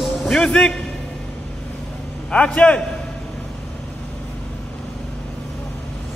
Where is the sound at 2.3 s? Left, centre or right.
Left.